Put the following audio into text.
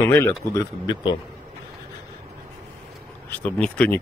Туннель, откуда этот бетон. Чтобы никто не